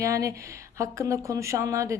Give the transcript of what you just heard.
Yani hakkında konuşanlar.